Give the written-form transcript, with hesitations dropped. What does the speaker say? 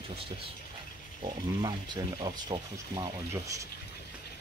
Justice. What a mountain of stuff has come out of just.